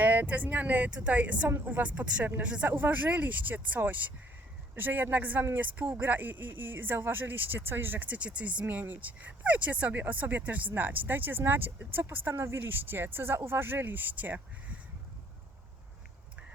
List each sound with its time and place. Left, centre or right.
0.0 s speech: right